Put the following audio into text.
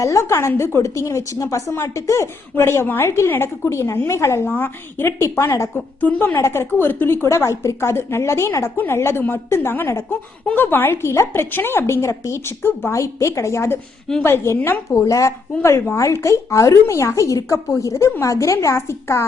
வெல்லம் கலந்து கொடுத்தீங்கன்னு வச்சுங்க பசுமாட்டுக்கு, உங்களுடைய வாழ்க்கையில் நடக்கக்கூடிய நன்மைகள் எல்லாம் இரட்டிப்பா நடக்கும். துன்பம் நடக்கிறதுக்கு ஒரு துளி கூட வாய்ப்பு இருக்காது. நல்லதே நடக்கும், நல்லது மட்டும்தாங்க நடக்கும். உங்க வாழ்க்கையில பிரச்சனை அப்படிங்கிற பேச்சுக்கு வாய்ப்பே கிடையாது. உங்கள் எண்ணம் போல உங்கள் வாழ்க்கை அருமையாக இருக்க போகிறது மகரம் ராசிக்கா.